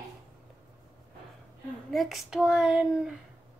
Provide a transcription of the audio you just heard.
Next one.